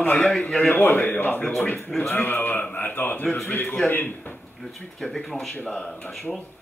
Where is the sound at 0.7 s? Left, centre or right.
Left.